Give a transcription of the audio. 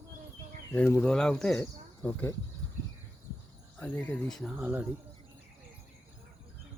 2-3 రోజులు ఆగితే ఓకే. అదైతే తీసిన ఆల్రెడీ.